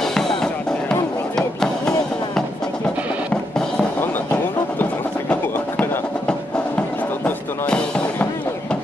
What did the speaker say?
あんなんどうなったの？ようわからん。人と人の間を通るよ。